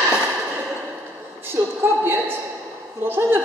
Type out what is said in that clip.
Wśród kobiet możemy